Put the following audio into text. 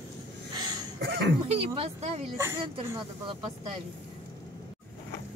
Мы не поставили, центр надо было поставить.